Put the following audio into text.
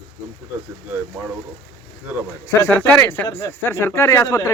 Computer ಸಿದ್ಧ ಮಾಡೋರು Siddaramaiah. Sir, ಸರ್ಕಾರಿ ಆಸ್ಪತ್ರೆ.